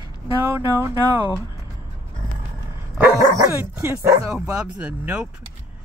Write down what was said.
No, no, no. Oh, good kisses. Oh, Bob said nope.